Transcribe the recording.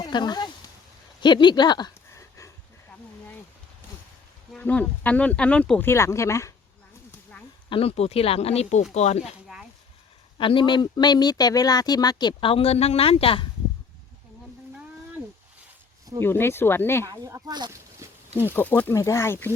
ทั้งนั้นเห็นอีกแล้ว นู่นอันนู้นปลูกทีหลังใช่ไหม อันนู้นปลูกทีหลัง อันนี้ปลูกก่อน อันนี้ไม่มีแต่เวลาที่มาเก็บเอาเงินทั้งนั้นจ้ะ อยู่ในสวนเนี่ย นี่ก็อดไม่ได้พี่